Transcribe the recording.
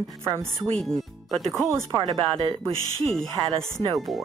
from Sweden. But the coolest part about it was she had a snowboard.